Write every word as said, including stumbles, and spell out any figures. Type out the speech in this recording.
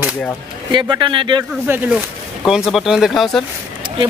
हो गया। ये बटन है डेढ़ सौ रुपये किलो। कौन सा बटन दिखाओ सर? ये।